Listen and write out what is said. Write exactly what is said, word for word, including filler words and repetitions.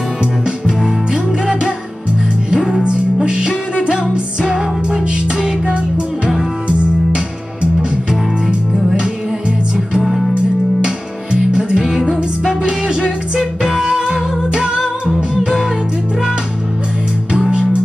Там города, люди, машины, там все почти как у нас. Ты говори, а я тихонько подвинусь поближе к тебе. Там дуют ветра, тоже.